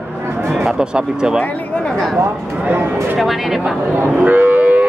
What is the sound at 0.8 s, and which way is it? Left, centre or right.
Speech, centre.